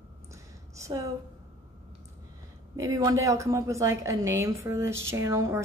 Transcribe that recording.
So maybe one day I'll come up with like a name for this channel or